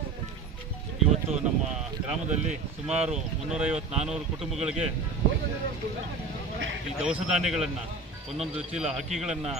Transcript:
ಇವತ್ತು ನಮ್ಮ ಗ್ರಾಮದಲ್ಲಿ ಸುಮಾರು 350-400 ಕುಟುಂಬಗಳಿಗೆ ಈ ದವಸ ಧಾನ್ಯಗಳನ್ನು, ಒಂದೊಂದು ಚೀಲ ಅಕ್ಕಿಗಳನ್ನು.